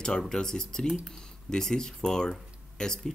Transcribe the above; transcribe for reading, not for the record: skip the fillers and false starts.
Orbitals is 3. This is for sp.